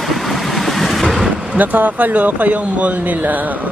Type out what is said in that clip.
Nakakaloka yung mall nila.